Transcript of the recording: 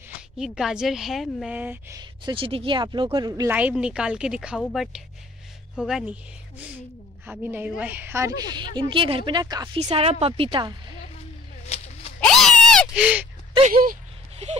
ये गाजर है, मैं सोची थी कि आप लोगों को लाइव निकाल के दिखाऊं, बट होगा नहीं, अभी नहीं हुआ है। और इनके घर पे ना काफ़ी सारा पपीता।